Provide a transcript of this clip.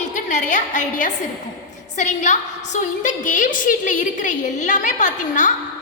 உங்களுக்கு நிறைய ஐடியாஸ் இருக்கும், சரிங்களா? ஸோ இந்த கேம் ஷீட்டில் இருக்கிற எல்லாமே பார்த்தீங்கன்னா